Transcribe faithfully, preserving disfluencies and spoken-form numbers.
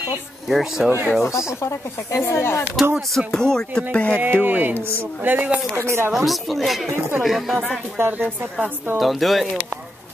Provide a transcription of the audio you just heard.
You're so gross. Don't support the bad doings. Le digo, mira, vamos a invertir, pero ya te vas a quitar de ese pasto. Don't do it.